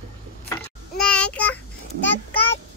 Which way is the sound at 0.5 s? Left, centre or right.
Centre.